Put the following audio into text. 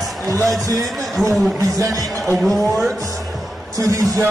Legend who will be presenting awards to these young.